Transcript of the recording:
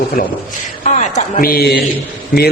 ขนม จะมา มี